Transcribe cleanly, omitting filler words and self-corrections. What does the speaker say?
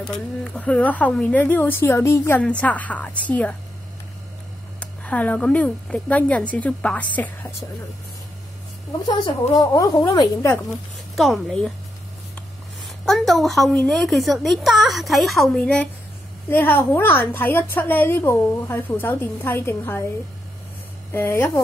咁去咗後面咧，呢度好似有啲印刷瑕疵啊。係啦，咁呢度突然間印少少白色係上去。咁相信好多，我好多微影都係咁，都唔理嘅。跟到後面咧，其實你單睇後面咧，你係好難睇得出咧呢部係扶手電梯定係一部。